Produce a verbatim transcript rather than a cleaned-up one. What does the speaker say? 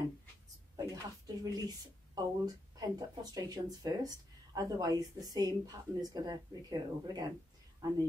But you have to release old pent-up frustrations first, otherwise the same pattern is gonna recur over again, and then